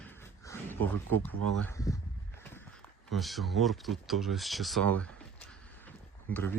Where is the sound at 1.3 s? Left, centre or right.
Right.